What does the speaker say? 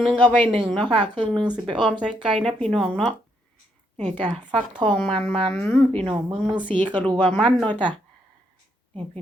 หนึ่งเอาไว้หนึ่งเนาะค่ะครึ่งหนึ่งสิไปออมใส่ไก่นะพี่น้องเนาะ นี่จ้ะฟักทองมันๆพี่น้องเมืองสีก็รู้ว่ามันเนาะจ้ะ นี่พี่